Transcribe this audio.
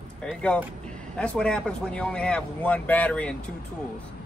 There you go. That's what happens when you only have one battery and two tools.